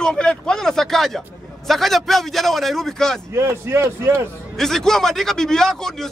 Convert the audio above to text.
Tuongelee kwanza na Sakaja. Sakaja, pea vijana wa Nairobi kazi. Yes. Isikuwa umeandika bibi yako ndio.